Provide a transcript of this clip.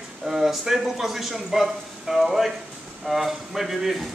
Stable position, but like maybe we.